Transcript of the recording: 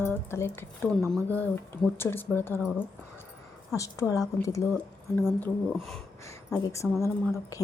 ತಲೆ ಕೆಟ್ಟು ನಮಗೆ ಹುಚ್ಚಿಡಿಸ್ಬಿಡ್ತಾರೆ ಅವರು. ಅಷ್ಟು ಅಳಾಕುಂತಿದ್ಲು. ನನಗಂತೂ ಆಕೆಗೆ ಸಮಾಧಾನ ಮಾಡೋಕೆ.